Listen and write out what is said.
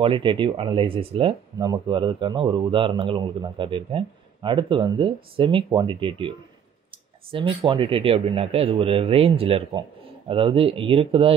Qualitative அனலைசிஸில் நமக்கு வர்றதுக்கான ஒரு உதாரணங்கள் உங்களுக்கு நான் காட்டியிருக்கேன். அடுத்து வந்து semi quantitative. Semi quantitative அப்படின்னாக்கா இது ஒரு ரேஞ்சில் இருக்கும். அதாவது இருக்குதா.